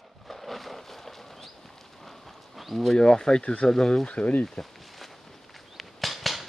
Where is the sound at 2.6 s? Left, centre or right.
Centre.